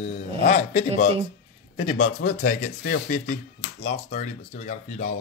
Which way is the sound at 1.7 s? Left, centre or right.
Left.